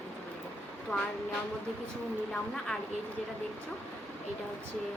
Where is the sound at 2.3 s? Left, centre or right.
Centre.